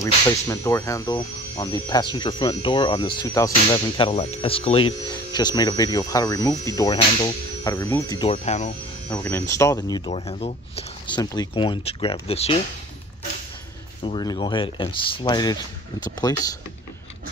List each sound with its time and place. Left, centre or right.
0.0 s speech: centre
9.1 s speech: centre
14.0 s speech: centre